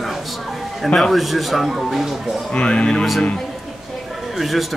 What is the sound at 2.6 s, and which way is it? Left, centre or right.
Speech, centre.